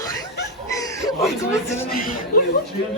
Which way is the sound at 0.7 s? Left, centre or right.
Centre.